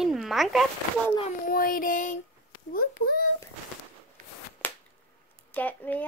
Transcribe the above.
Minecraft while I'm waiting. Whoop whoop. Get me.